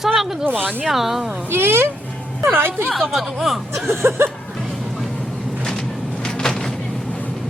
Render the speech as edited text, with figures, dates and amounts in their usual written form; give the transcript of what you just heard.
사람 근데 좀 아니야. 예? 라이트 있어가지고.